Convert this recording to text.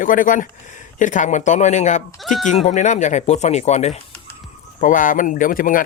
ดี๋ยวก่อนเดี๋ยวก่อนเฮ็ดข้างมันตอนหน่อยหนึงครับที่จริงผมแนะนำอยากให้ปลดฝั่งนี้ก่อนเด้ เพราะว่ามันเดี๋ยวมันสิมางัด